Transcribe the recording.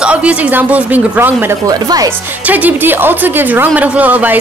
Obvious examples being wrong medical advice. ChatGPT also gives wrong medical advice.